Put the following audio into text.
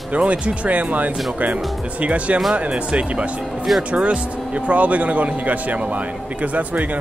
There are only two tram lines in Okayama. There's Higashiyama and there's Seikibashi. If you're a tourist, you're probably going to go on the Higashiyama line because that's where you're going to